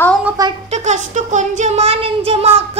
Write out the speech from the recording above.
அவங்க பட்ட கஷ்டம் கொஞ்சமா நெஞ்சமா.